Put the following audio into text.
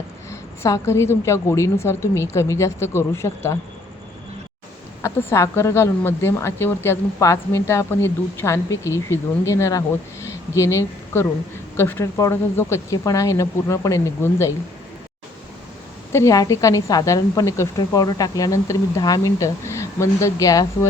साखर ही तुमच्या गोडीनुसार तुम्ही कमी जास्त करू शकता. आता साखर घालून मध्यम आचेवरती अजून 5 मिनटं आपण हे दूध छानपैकी शिजवून घेणार आहोत, जेणेकरून कस्टर्ड पावडरचा जो कच्चेपणा आहे ना पूर्णपणे निघून जाईल. तर ह्या ठिकाणी साधारणपणे कस्टर्ड पावडर टाकल्यानंतर मी 10 मिनटं मंद गॅसवर.